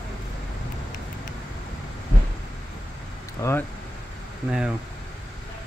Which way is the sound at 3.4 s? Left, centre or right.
Centre.